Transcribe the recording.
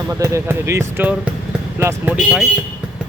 আমাদের এখানে restore plus modify.